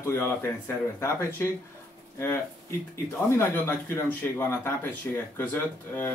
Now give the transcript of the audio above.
Alapján egy szerver tápegység. Itt ami nagyon nagy különbség van a tápegységek között,